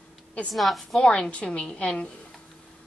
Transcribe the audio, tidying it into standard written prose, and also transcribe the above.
It's not foreign to me, and